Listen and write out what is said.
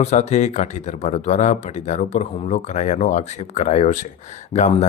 સાથે કાઠી દરબારો દ્વારા પાટીદારો પર હુમલો કરાયાનો આક્ષેપ કરાયો છે. ગામના.